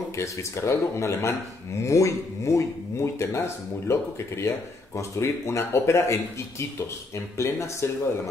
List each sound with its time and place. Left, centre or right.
0.1 s speech: left
7.3 s speech: left